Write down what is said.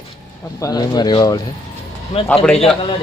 એ અમારે વાવલ છે. આપણે.